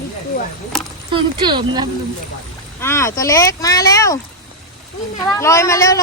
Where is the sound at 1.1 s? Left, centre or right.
Centre.